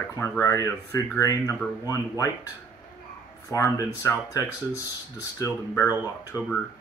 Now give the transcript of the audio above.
Corn variety of Foodgrain number 1 white, farmed in South Texas, distilled and barreled October